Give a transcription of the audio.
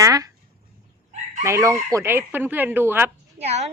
นะ ไหนลองกดให้เพื่อนๆดูครับ เดี๋ยว